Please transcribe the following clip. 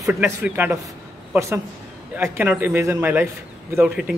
Fitness freak kind of person. I cannot imagine my life without hitting.